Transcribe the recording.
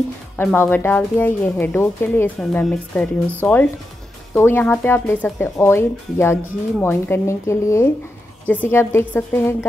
और मावा डाल दिया। ये है डो के लिए, इसमें मैं मिक्स कर रही हूँ सॉल्ट। तो यहाँ पे आप ले सकते हैं ऑयल या घी मोइन करने के लिए। जैसे कि आप देख सकते हैं।